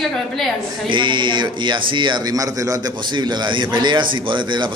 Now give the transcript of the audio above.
Que me pelean, que se animan a pelear. Y así arrimarte lo antes posible a las 10 peleas y poder tener la